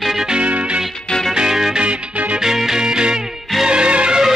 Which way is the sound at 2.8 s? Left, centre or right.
Right.